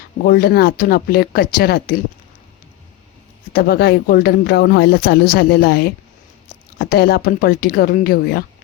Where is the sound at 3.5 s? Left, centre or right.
Left.